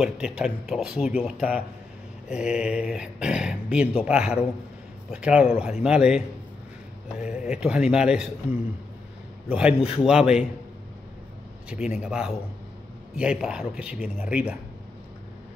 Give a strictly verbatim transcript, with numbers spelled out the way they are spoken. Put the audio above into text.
Fuerte, está en todo lo suyo, está eh, viendo pájaros. Pues claro, los animales, eh, estos animales mmm, los hay muy suaves, se vienen abajo, y hay pájaros que se vienen arriba.